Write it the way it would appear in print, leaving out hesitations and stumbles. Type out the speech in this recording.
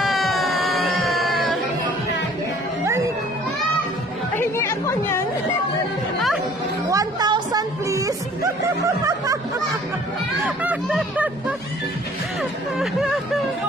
Ay, hingi ako niyan. Ah, 1,000 please.